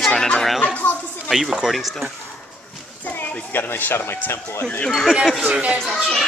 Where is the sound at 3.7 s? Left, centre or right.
Left.